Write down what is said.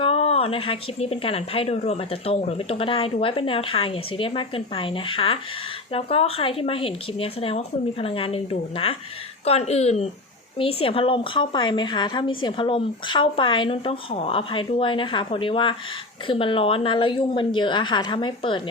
ก็นะคะคลิปนี้เป็นการอ่านไพ่โดยรวมอาจจะตรงหรือไม่ตรงก็ได้ดูไว้เป็นแนวทางอย่าซีเรียสมากเกินไปนะคะแล้วก็ใครที่มาเห็นคลิปนี้แสดงว่าคุณมีพลังงานดึงดูดนะ ก่อนอื่นมีเสียงพัดลมเข้าไปไหมคะ ถ้ามีเสียงพัดลมเข้าไปนุ่นต้องขออภัยด้วยนะคะเพราะดีว่าคือมันร้อนนะแล้วยุงมันเยอะอะค่ะ ถ้าไม่เปิด